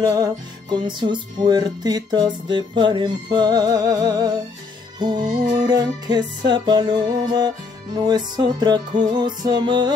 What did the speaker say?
Con sus puertitas de par en par, juran que esa paloma no es otra cosa más.